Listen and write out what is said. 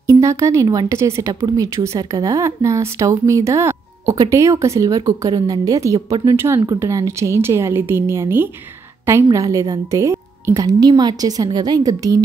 ఇందాక నేను వంట చేసేటప్పుడు మీరు చూసారు కదా, నా స్టవ్ మీద ఒకటే ఒక సిల్వర్ కుక్కర్ ఉందండి. అది ఎప్పటి నుంచో అనుకుంటున్నాను చేంజ్ చేయాలి దీన్ని అని, టైం రాలేదంతే. ఇంక అన్నీ మార్చేసాను కదా, ఇంకా దీన్ని.